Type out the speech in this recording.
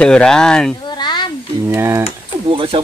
Seueuran. Seueuran. Nya. Buka.